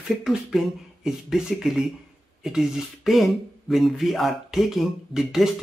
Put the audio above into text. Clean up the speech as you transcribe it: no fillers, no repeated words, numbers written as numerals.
Effective spin is basically, it is the spin when we are taking the distance.